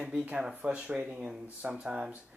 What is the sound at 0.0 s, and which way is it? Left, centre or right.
Speech, centre.